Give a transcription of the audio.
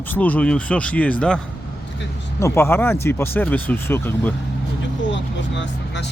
Обслуживанию все ж есть, да? Конечно. Ну, по гарантии, по сервису, все как бы. Ну, New Holland можно на